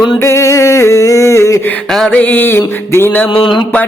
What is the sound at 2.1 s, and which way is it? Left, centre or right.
Music, left.